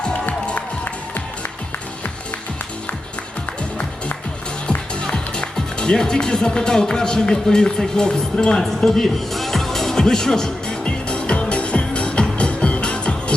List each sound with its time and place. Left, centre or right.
4.9 s speech: left
9.0 s music: centre
10.8 s music: left